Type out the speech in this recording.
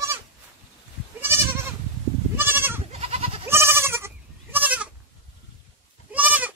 (no speech)